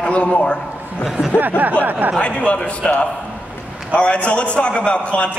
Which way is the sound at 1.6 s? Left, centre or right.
Right.